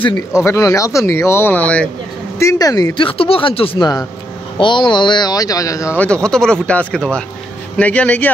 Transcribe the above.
ও, পেটো না নি, আতো নি, ও মানালে। তিনটা নি, তুই তবুও কানছস না। ও মানালে, ওই তো, ওই তো, কত বড় ফুটা আজকে তোমার। নেগিয়া, নেগিয়া।